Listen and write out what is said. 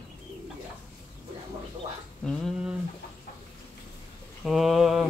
Iya, punya mertua. Oh.